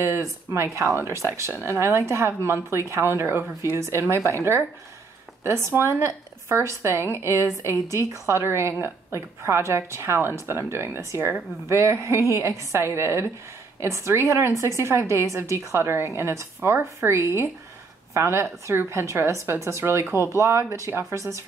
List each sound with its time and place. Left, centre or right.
0.0 s speech: right
5.4 s a woman's voice: right